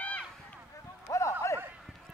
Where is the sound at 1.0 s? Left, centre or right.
Left.